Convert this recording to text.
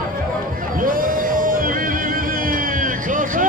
Joj, vidi, vidi, kako.